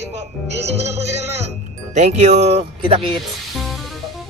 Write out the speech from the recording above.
Po. Bilisin ko na po sila, ma. Thank you. Kita kits.